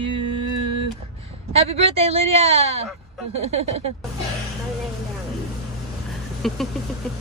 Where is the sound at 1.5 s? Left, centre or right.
Centre.